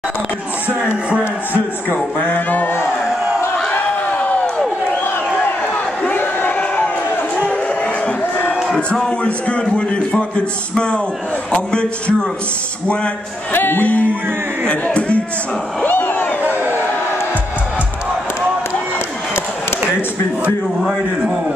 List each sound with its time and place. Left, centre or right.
2.1 s a sound: left
6.0 s crowd: left
7.3 s a sound: left
8.7 s speech: centre
9.2 s a man's voice: left
11.5 s a man's voice: centre
13.5 s music: left
14.7 s speech: left
15.8 s a sound: left